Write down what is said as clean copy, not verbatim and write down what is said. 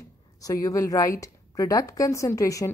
So you will write product concentration.